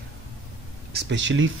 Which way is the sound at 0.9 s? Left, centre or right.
Right.